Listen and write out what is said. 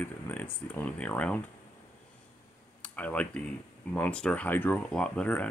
And it's the only thing around. I like the MonsterHydro a lot better,